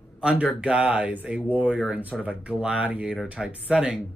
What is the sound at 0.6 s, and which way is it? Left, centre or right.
Speech, right.